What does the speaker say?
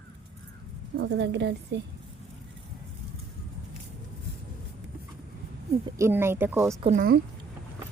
ఒక దగ్గర అరిసి ఇన్ని అయితే కోసుకున్నాం.